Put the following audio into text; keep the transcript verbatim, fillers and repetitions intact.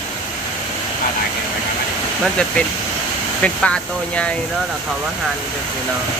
มันจะเป็น เป็นปลาตัวใหญ่เนาะแล้วเขามาหั่นจังซี่เนาะ